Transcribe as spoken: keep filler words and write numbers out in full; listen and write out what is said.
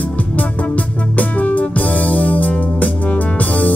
(no speech)